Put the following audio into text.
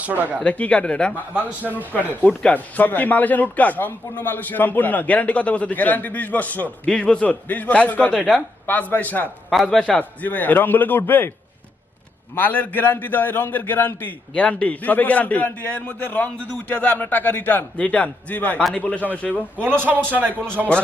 টাকা। এটা কি কাঠের এটা? মালয়েশিয়ান উডকাটের। উডকাট। সব কি মালয়েশিয়ান উডকাট? সম্পূর্ণ মালয়েশিয়ান। সম্পূর্ণ। গ্যারান্টি কত বছর দিচ্ছেন? গ্যারান্টি 20 বছর। 20 বছর। 20 বছর। সাইজ কত এটা? 5 বাই 7। 5 বাই 7। জি ভাইয়া। এই রংগুলো কি উঠবে? মালের গ্যারান্টি দেওয়া, রঙের গ্যারান্টি। গ্যারান্টি, সবই গ্যারান্টি। গ্যারান্টি। এর মধ্যে রং যদি উঠে যায় আপনার টাকা রিটার্ন। রিটার্ন। জি ভাই। পানি পড়লে সমস্যা হইব? কোনো সমস্যা নাই, কোনো সমস্যা।